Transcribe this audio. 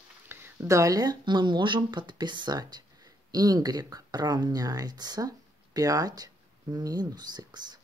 Далее мы можем подписать y равняется 5 минус x.